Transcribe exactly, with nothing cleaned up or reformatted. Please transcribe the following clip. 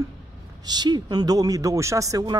Și în două mii douăzeci și șase una.